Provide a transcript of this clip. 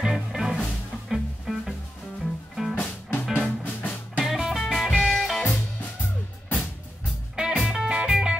(no speech)